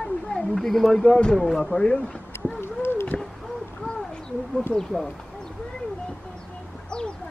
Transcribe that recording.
You're digging my garden all up, are you? What's all gone?